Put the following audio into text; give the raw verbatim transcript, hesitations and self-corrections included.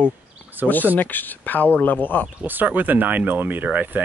So what's we'll the next power level up? We'll start with a nine millimeter, I think.